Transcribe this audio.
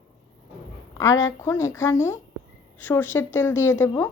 আর এখন এখানে সর্ষের তেল দিয়ে দেব।